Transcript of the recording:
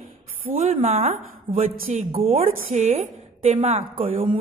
ફૂલમાં વચ્ચે ગોળ છે, તેમાં કયો?